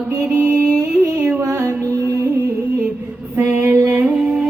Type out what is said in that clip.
ดีๆว่ามี แฟนแล้